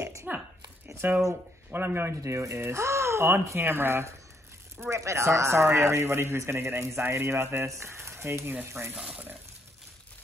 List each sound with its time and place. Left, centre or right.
0.0 s a sound: right
1.0 s speech: right
2.2 s a man's voice: right
4.7 s a man's voice: right
9.0 s speech: right